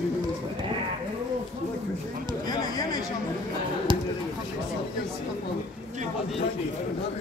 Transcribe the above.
Yeme yeme inşallah.